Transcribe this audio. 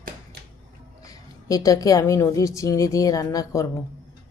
এটাকে আমি নদীর চিংড়ি দিয়ে রান্না করব।